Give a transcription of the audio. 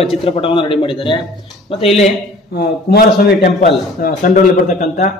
ಚಿತ್ರಪಟವನ್ನು ready ಮಾಡಿದ್ದಾರೆ. ಮತ್ತೆ ಇಲ್ಲಿ ಕುಮಾರಸ್ವಾಮಿ ಟೆಂಪಲ್ ಸಂಡೂರಲ್ಲಿ ಬರ್ತಕ್ಕಂಥ.